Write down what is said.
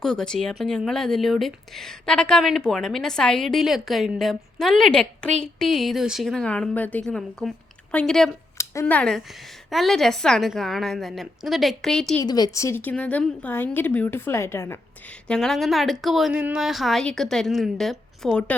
ഒക്കെ ചെയ്യാം. അപ്പം ഞങ്ങൾ അതിലൂടെ നടക്കാൻ വേണ്ടി പോവാണ്. പിന്നെ സൈഡിലൊക്കെ ഉണ്ട്, നല്ല ഡെക്കറേറ്റ് ചെയ്ത് വെച്ചിരിക്കുന്ന കാണുമ്പോഴത്തേക്ക് നമുക്കും ഭയങ്കര എന്താണ് നല്ല രസമാണ് കാണാൻ തന്നെ. ഇത് ഡെക്കറേറ്റ് ചെയ്ത് വെച്ചിരിക്കുന്നതും ഭയങ്കര ബ്യൂട്ടിഫുള്ളായിട്ടാണ്. ഞങ്ങളങ്ങ് നടുക്ക് പോയി നിന്ന് ഹായ് ഒക്കെ തരുന്നുണ്ട്, ഫോട്ടോ.